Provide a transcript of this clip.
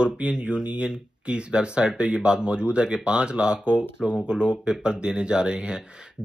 European union की इस website पे ये बात मौजूद है कि 5 लाख को लोगों को लोग पेपर देने जा रहे हैं।